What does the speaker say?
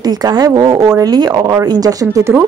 टीका है वो ओरली और इंजेक्शन के थ्रू।